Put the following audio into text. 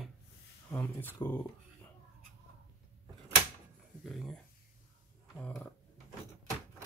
हम इसको करेंगे और।